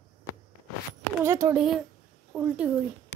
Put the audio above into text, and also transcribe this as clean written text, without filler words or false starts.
मुझे थोड़ी उल्टी हुई।